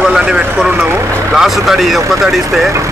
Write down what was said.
అన్నీ పెట్టుకొని ఉన్నాము. లాస్ట్ తడి ఇది ఒక్క తడి ఇస్తే.